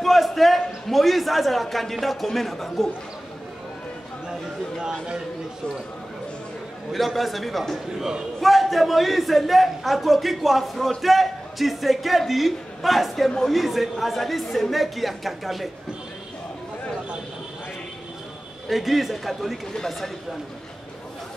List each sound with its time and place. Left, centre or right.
0.0 s a man's voice: centre
4.3 s speech: centre
7.2 s a man's voice: centre
18.7 s a man's voice: centre